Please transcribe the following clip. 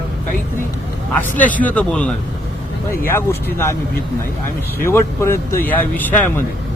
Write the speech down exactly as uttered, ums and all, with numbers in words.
काहीतरी असल्याशिवाय तर बोलणार नाही. पण या गोष्टींना आम्ही भीत नाही. आम्ही शेवटपर्यंत या विषयामध्ये.